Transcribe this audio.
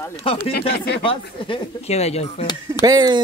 Ahorita se va a hacer. Qué bello el feo. Pero.